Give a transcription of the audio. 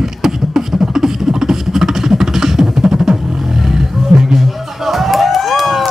Thank you.